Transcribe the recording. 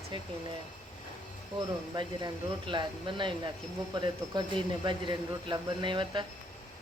શેકીને કોરું બાજરાના રોટલા બનાવી નાખી. બપોરે તો કઢીને બાજરાના રોટલા બનાવ્યા હતા.